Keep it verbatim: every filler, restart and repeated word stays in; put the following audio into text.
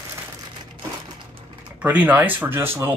Pretty nice for just little